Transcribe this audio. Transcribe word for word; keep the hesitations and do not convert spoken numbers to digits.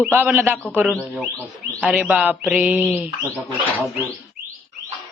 बाबांना दाखव करून. अरे बापरे. हात जोड.